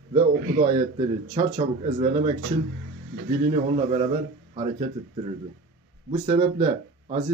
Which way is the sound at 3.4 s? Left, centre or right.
Right.